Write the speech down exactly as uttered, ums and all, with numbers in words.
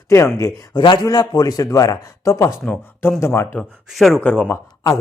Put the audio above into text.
તે અંગે રાજુલા પોલીસ દ્વારા તપાસનો ધમધમાટ શરૂ કરવામાં આવ્યો.